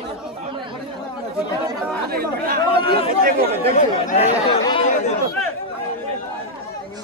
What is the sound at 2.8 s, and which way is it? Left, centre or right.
Speech, centre.